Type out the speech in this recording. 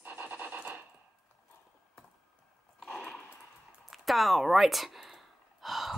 All right.